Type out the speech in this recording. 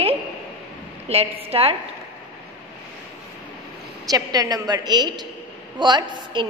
Let's start. Chapter number 8, What's in